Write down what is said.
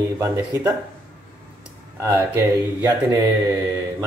Bandejita, que ya tiene.